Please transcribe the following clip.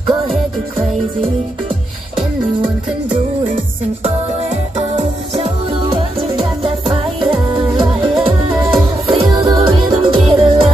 Go ahead, get crazy. Anyone can do it. Sing oh, eh, oh. Show the world you got that fire. Feel the rhythm, get alive.